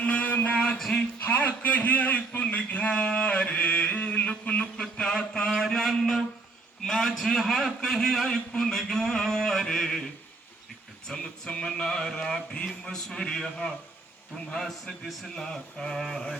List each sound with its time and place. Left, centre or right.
0.0 s a sound: centre
1.2 s a man's voice: left
11.1 s a man's voice: centre